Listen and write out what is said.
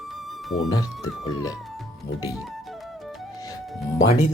உணர்ந்து கொள்ள முடியும். மனித.